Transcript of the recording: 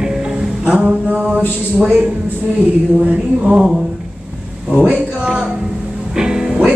I don't know if she's waiting for you anymore. Wake up. Wake.